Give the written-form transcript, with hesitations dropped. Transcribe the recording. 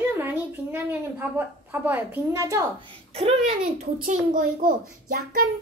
많이 빛나면은 봐봐요. 빛나죠? 그러면은 도체인 거이고 약간.